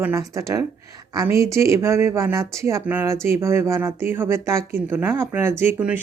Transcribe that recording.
নাস্তাটার। আমি যে এভাবে বানাচ্ছি, আপনারা যে এভাবে বানাতেই হবে তা কিন্তু না, আপনারা যে কোনো।